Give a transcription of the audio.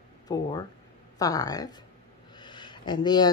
4, 5. And then